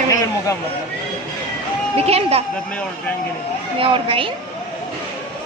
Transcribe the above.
غير المجمد ده. بكام ده؟ ده ب 140 جنيه. 140.